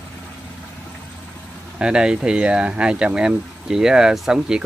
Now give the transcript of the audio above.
Ở đây thì hai chồng em chỉ sống chỉ.